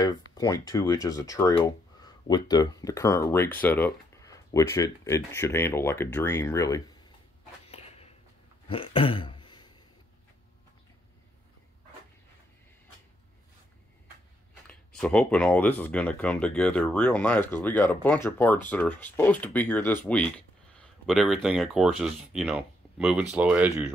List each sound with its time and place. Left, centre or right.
0.3 s speech: centre
7.6 s a sound: left
14.7 s speech: centre